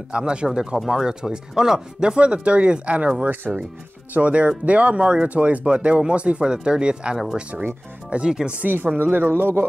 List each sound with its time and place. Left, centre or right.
0.1 s speech: centre
8.5 s speech: right